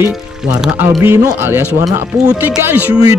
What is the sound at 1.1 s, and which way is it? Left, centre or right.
Speech, right.